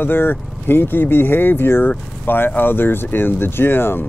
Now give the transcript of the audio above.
Other hinky behavior by others in the gym.